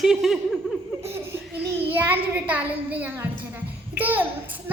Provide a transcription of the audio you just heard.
ഇനി ഇയാന്റെ ഒരു ടാലന്റ് ഞാൻ കാണിച്ചു തരാം. ഇത്.